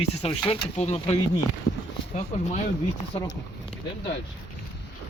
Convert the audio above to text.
244 повнопривідні. Також маю 240. Йдемо далі.